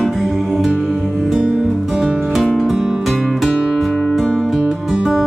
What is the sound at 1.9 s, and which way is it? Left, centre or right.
Music, centre.